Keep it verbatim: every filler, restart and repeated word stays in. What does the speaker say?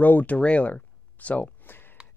Road derailleur. So.